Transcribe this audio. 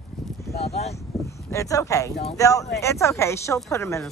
Bubba. It's okay. It's okay. She'll put them in.